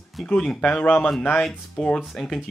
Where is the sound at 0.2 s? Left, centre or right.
Centre.